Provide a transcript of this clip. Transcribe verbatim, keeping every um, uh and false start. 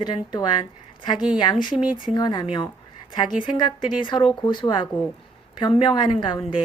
들은 또한 자기 양심이 증언하며 자기 생각들이 서로 고소하고 변명하는 가운데.